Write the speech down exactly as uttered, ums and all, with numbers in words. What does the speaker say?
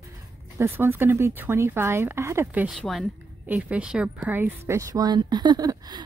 This one's gonna be twenty-five. I had a fish one, a Fisher Price fish one.